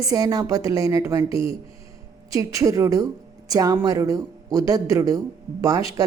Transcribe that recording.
సేనాపతులైనటువంటి చిక్షురుడు, చామరుడు, ఉదద్రుడు,